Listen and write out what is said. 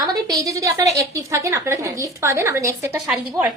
আমাদের পেজে যদি আপনারা অ্যাক্টিভ থাকেন, আপনারা কিন্তু গিফট পাবেন। আমরা নেক্সট একটা শাড়ি দিব। আর।